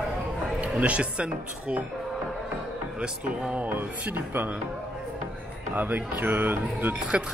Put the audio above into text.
On est chez Centro, restaurant philippin, avec de très très